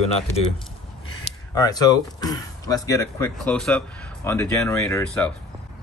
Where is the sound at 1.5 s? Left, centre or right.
Centre.